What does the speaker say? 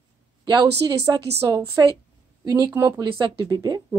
Il y a aussi des sacs qui sont faits uniquement pour les sacs de bébé.